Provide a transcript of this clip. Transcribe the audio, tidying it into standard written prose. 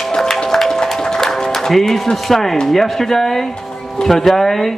He's the same yesterday, today,